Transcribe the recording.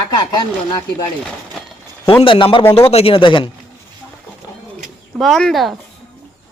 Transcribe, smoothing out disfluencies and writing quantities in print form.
ঢাকা কেন গো নাকি বাড়ি? ফোন দেন, নাম্বার বন্ধ কোথায় কিনা দেখেন। বন্ধ।